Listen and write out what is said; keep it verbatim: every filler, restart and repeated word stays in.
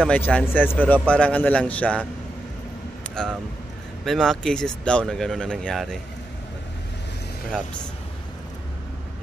May chances, pero parang ano lang siya. Um, may mga cases daw na gano'n na nangyari. Perhaps.